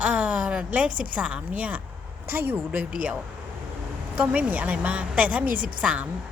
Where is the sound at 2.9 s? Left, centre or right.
Centre.